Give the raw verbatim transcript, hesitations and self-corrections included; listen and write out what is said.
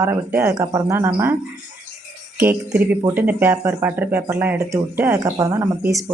ஆற விட்டு அதுக்கப்புறம் தான் நம்ம கேக் திருப்பி போட்டு இந்த பேப்பர் பட்டர் பேப்பர்லாம் எடுத்து விட்டு அதுக்கப்புறம் தான் நம்ம பீஸ்.